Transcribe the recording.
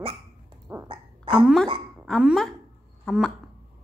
ಅಮ್ಮ ಅಮ್ಮ ಅಮ್ಮ.